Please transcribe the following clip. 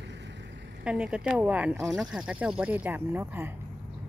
อันนี้เขาเจ้าหว่านเอาเนาะค่ะ เขาเจ้าบ่ได้ดำเนาะค่ะ